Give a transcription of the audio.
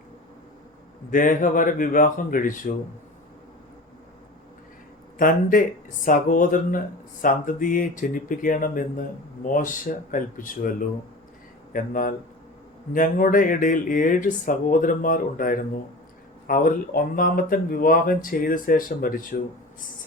ദേഹവരെ വിവാഹം കഴിച്ചു. തന്റെ സഹോദരന് സന്തതിയെ ജനിപ്പിക്കണമെന്ന് മോശ കൽപ്പിച്ചുവല്ലോ. എന്നാൽ ഞങ്ങളുടെ ഇടയിൽ 7 സഹോദരന്മാർ ഉണ്ടായിരുന്നു. അവരിൽ ഒന്നാമത്തവൻ വിവാഹം ചെയ്തശേഷം മരിച്ചു.